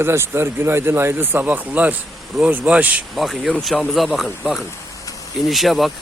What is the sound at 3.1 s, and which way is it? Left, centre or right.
Speech, centre.